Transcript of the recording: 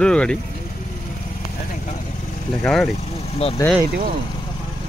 ଗାଡ଼ି, ଢେଙ୍କାନାଳ ଗାଡ଼ି। ବୋଧେ ହେଇଥିବ।